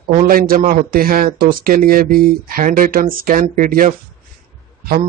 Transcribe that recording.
Online जमा होते हैं तो उसके लिए भी hand written scan PDF हम।